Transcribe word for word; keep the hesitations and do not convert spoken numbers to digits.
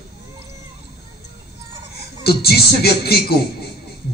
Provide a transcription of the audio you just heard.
तो जिस व्यक्ति को।